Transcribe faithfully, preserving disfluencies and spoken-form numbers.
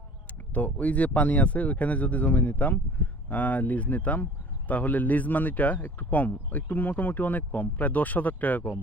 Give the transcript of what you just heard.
তো ওই যে পানি আছে ওইখানে যদি জমি নিতাম, লিজ নিতাম, তাহলে লিজ মানিটা একটু কম, একটু মোটামুটি অনেক কম, প্রায় দশ হাজার টাকা কম।